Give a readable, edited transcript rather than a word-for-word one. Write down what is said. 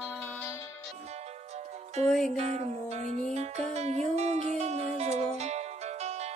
Пой, гармоника, вьюге назло.